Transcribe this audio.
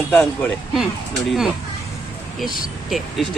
ಅಂತ ಅನ್ಕೊಳ್ಳಿ. ನೋಡಿ, ಇದು. ಇಷ್ಟೇ. ಇಷ್ಟೇ.